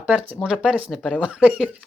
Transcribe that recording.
Може, перець не переварив.